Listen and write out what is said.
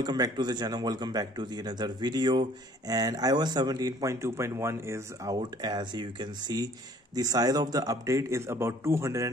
Welcome back to the channel, welcome back to the another video. And iOS 17.2.1 is out. As you can see, the size of the update is about 200.